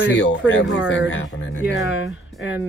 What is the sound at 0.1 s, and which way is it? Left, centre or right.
Speech, left.